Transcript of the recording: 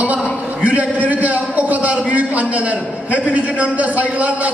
Ama yürekleri de o kadar büyük anneler. Hepinizin önünde saygılarla.